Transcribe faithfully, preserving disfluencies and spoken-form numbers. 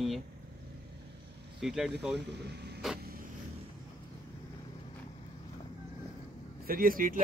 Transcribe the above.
है। Street light दिखाओ इनको सर, ये स्ट्रीट लाइट।